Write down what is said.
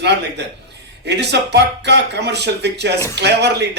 Not like that. It is a pakka commercial pictures, cleverly.